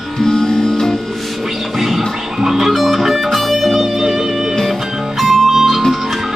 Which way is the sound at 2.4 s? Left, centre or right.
Centre.